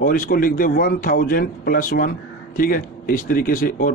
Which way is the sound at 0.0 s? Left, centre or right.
Left.